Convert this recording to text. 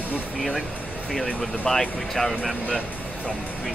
Good feeling with the bike, which I remember from.